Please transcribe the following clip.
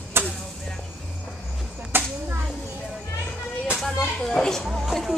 Ellos van todavía.